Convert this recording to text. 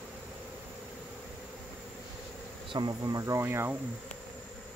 Some of them are growing out and